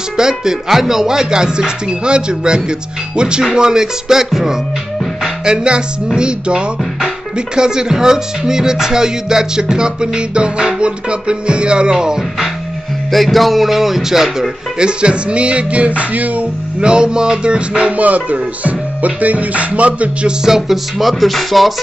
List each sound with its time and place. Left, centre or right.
0.2 s music: centre
5.4 s music: right
13.1 s speech: centre
14.8 s music: right
16.8 s music: right
17.9 s music: right
20.4 s speech: centre